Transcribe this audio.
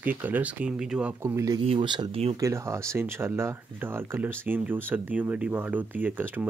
की colour scheme भी जो आपको मिलेगी वो सर्दियों के लिहाज से इंशाल्लाह dark colour scheme जो सर्दियों में डिमांड होती है कस्टमर।